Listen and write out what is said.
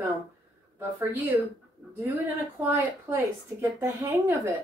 Film. But for you, do it in a quiet place to get the hang of it.